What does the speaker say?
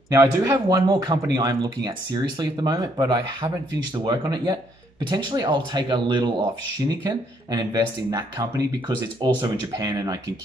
Now, I do have one more company I'm looking at seriously at the moment, but I haven't finished the work on it yet. Potentially, I'll take a little off Shinoken and invest in that company because it's also in Japan and I can